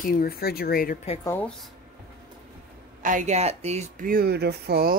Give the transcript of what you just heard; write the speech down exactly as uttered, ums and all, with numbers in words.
Refrigerator pickles. I got these beautiful